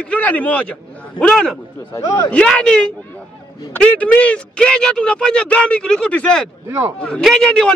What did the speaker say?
Victoria ni moja. Unaona? Yani it means Kenya tunafanya dhambi kuliko TZ. Kenya ndio.